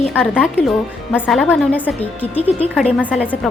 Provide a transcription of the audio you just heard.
अर्धा किलो मसाला बनवण्यासाठी किती किती खडे मसाल्याचं.